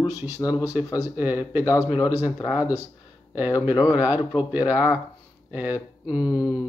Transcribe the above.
Ensinando você a pegar as melhores entradas, o melhor horário para operar, um